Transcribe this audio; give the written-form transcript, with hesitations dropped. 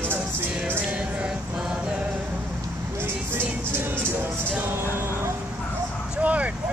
Your spirit, Earth Mother, we sing to your stones. George.